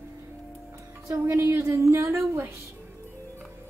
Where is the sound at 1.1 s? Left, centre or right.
Right.